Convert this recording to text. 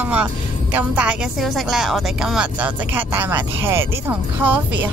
啊！咁大嘅消息呢，我哋今日就即刻帶埋 Teddy 同 Coffee。